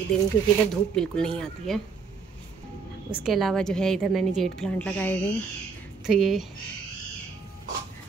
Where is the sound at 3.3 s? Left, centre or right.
Centre.